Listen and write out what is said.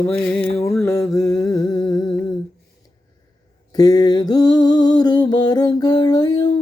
உள்ளது. கேதுரு மரங்களையும்.